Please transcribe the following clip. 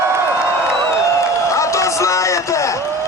А то знаєте,